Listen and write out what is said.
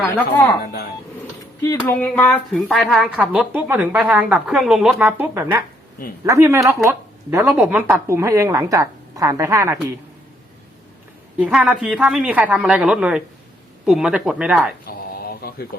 แล้วก็ เข้ามานั่นได้ พี่ลงมาถึงปลายทางขับรถปุ๊บมาถึงปลายทางดับเครื่องลงรถมาปุ๊บแบบเนี้ย อืม แล้วพี่ไม่ล็อกรถ เดี๋ยวระบบมันตัดปุ่มให้เองหลังจากผ่านไป5 นาที อีก5 นาทีถ้าไม่มีใครทำอะไรกับรถเลย ปุ่มมันจะกดไม่ได้ อ๋อ ก็คือกด